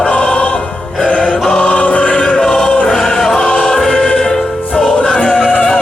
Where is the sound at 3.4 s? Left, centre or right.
Left.